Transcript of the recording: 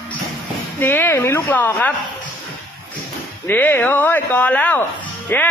ดีมีลูกหล่อครับ ดีโอ้ยก่อนแล้วเย้